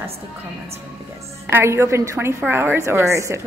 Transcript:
Fantastic comments from the guests. Are you open 24 hours or Yes, is it?